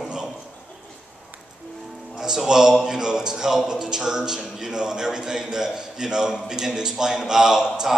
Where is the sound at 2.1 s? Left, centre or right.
Centre.